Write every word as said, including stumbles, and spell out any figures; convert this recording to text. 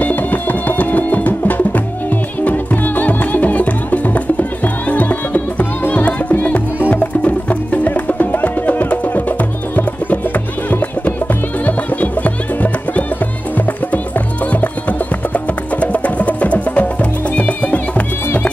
(no speech)